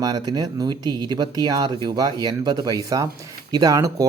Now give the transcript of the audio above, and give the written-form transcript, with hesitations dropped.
ശതമാനത്തിന് 126 രൂപ 80 പൈസ. ഇതാണ്.